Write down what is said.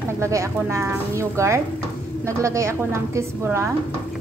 Naglagay ako ng yogurt. Naglagay ako ng kisbura.